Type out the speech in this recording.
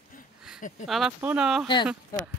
Ala puno.